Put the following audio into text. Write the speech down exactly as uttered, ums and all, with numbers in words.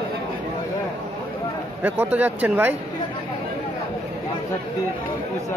এটা কত যাচ্ছেন ভাই?